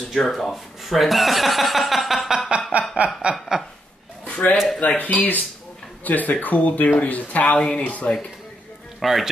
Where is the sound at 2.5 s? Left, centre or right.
Right.